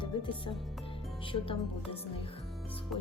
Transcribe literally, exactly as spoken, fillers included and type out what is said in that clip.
Дивитися, що там буде з них. Схожі.